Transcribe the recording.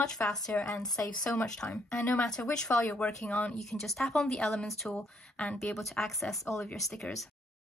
Much faster and save so much time. And no matter which file you're working on, you can just tap on the Elements tool and be able to access all of your stickers.